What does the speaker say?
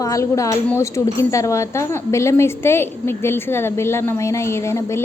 పాలు కూడా ఆల్మోస్ట్ ఉడికిన తర్వాత బెల్లం వేస్తే మీకు తెలుసు కదా, బెల్లన్నమైనా ఏదైనా బెల్లం.